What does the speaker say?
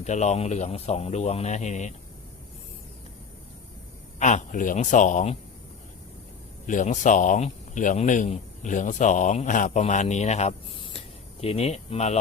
จะลองเหลืองสองดวงนะทีนี้ อ่ะเหลืองสอง เหลืองสองเหลืองหนึ่งเหลืองสองประมาณนี้นะครับ ทีนี้มาล